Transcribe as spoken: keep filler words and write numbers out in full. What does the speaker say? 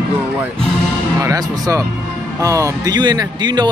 Blue and white. Oh, that's what's up. Um, do you in, do you know